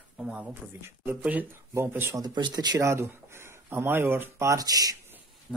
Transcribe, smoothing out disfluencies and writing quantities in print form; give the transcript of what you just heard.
Vamos lá, vamos pro vídeo. Bom, pessoal, depois de ter tirado a maior parte, né,